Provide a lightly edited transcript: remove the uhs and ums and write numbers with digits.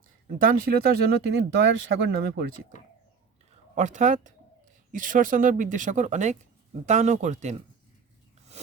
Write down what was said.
দানশীলতার জন্য তিনি দয়ার সাগর নামে পরিচিত। অর্থাৎ ঈশ্বরচন্দ্র বিদ্যাসাগর অনেক দানও করতেন।